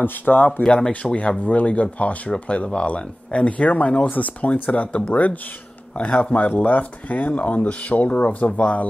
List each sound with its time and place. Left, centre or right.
0.0 s speech: left
0.7 s speech: left
1.4 s speech: left
6.5 s speech: left